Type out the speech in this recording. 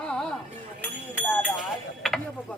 நீ உளி இல்லாத ஆள். நீ எப்ப?